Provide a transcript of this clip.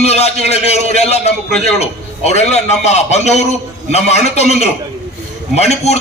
ರಾಜ್ಯಗಳಲ್ಲಿ ಇರುವವರೆಲ್ಲ ನಮ್ಮ ಪ್ರಜೆಗಳು, ಅವರೆಲ್ಲ ನಮ್ಮ ಬಂಧುವರು, ನಮ್ಮ ಅಣ್ಣ ತಮ್ಮಂದ್ರು. ಮಣಿಪುರ.